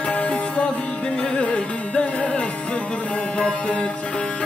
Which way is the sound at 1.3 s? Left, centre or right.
Left.